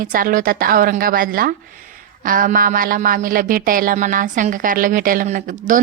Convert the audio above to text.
चाललो होतो आता औरंगाबादला, मामाला मामीला भेटायला म्हणा, संघकारला भेटायला म्हणा. दोन.